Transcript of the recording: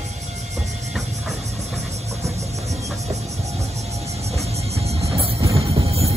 (no speech)